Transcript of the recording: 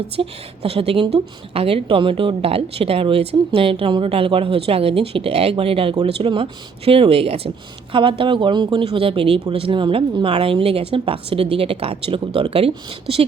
হচ্ছে, তার সাথে কিন্তু আগের টমেটোর ডাল সেটা রয়েছে, মানে টমেটো ডাল করা হয়েছিল আগের দিন, সেটা একবারে ডাল করেছিল মা, সেটা রয়ে গেছে। খাবার দাবার গরম করে সোজা বেরিয়ে পড়েছিলাম আমরা। মা আর আমি মিলে গেছিলাম পার্ক স্ট্রিটের দিকে, একটা কাজ ছিল খুব দরকারি, তো সেই।